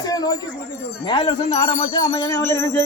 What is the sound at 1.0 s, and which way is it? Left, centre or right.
Music, left.